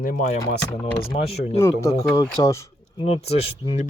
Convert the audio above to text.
Немає масляного змащування, тому Ну, так оця ж. Ну це ж не.